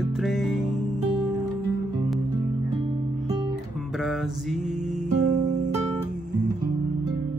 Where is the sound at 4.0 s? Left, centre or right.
Centre.